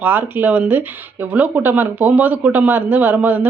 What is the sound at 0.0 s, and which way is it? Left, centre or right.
Speech, right.